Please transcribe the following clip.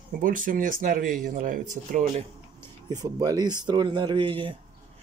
Больше всего мне с Норвегии нравятся тролли. И футболист тролль Норвегии.